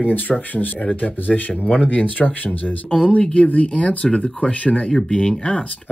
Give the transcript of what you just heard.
Instructions at a deposition. One of the instructions is only give the answer to the question that you're being asked.